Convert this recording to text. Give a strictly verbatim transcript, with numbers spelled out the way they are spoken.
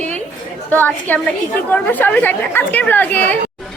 তো আজকে আমরা কি কি করবো সবই থাকবে আজকের ব্লগে।